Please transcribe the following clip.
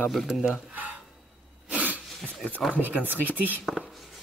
Kabelbinder. Ist jetzt auch nicht ganz richtig.